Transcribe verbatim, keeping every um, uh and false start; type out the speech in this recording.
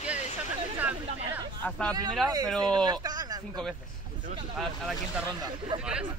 Hasta la primera, pero cinco veces. A, a la quinta ronda.